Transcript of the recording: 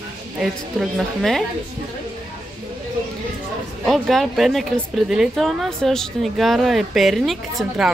Ето, тръгнахме. От гара Перник разпределителна, следващата ни гара е Перник, централна.